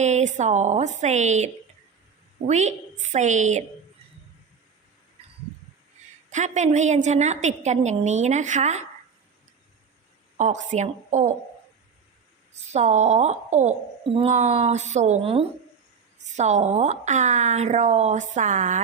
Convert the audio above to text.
สอเศษ วิเศษ ถ้าเป็นพยัญชนะติดกันอย่างนี้นะคะ ออกเสียงโอ สอโองอสง สออารอสา